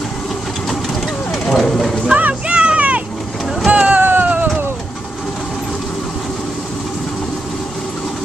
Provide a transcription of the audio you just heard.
Okay! Oh!